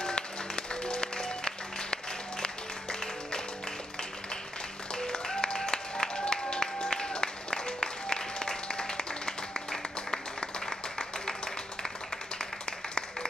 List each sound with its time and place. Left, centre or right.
0.0 s music: left
4.9 s applause: centre